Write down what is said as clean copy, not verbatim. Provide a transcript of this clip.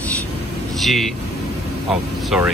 G. Oh, sorry.